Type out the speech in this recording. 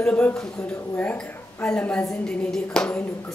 Barkanku da warhaka, Malama Zinda ne dai kamar yadda kuka.